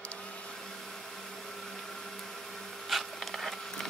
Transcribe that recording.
(no speech)